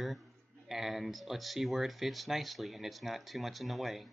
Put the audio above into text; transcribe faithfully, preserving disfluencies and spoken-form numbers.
And let's see where it fits nicely and it's not too much in the way.